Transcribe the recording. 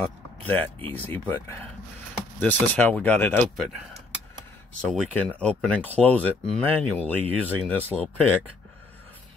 Not that easy, but this is how we got it open. So we can open and close it manually using this little pick.